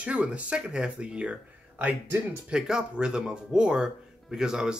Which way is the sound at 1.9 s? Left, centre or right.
Right.